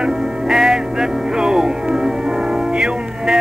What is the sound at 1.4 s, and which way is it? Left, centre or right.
Speech, centre.